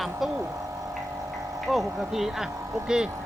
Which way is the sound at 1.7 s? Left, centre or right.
Centre.